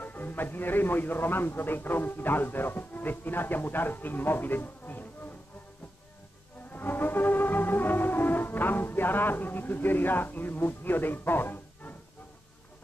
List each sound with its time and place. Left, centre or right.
0.0 s speech: left
6.7 s music: left